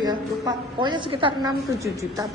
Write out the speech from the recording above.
Ya, lupa. Pokoknya sekitar 6-7 juta.